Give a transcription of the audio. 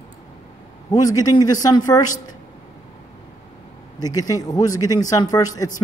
Who's getting the sun first? Who's getting sun first? It's